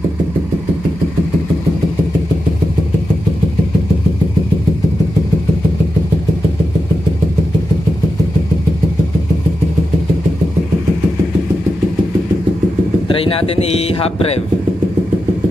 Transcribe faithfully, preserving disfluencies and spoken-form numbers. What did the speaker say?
Try natin i-half rev.